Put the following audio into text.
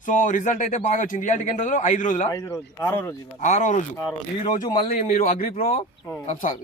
So result అయితే బాగా వచ్చింది. ఇవాళకి ఎన్ని రోజులు? 5 రోజుల? 5 రోజులు, ఆరో రోజు ఇవాళ. ఆరో రోజు. ఆరో. ఈ రోజు మళ్ళీ మీరు అగ్రిప్రో.